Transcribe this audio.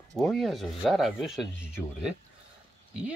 O Jezus, zaraz wyszedł z dziury.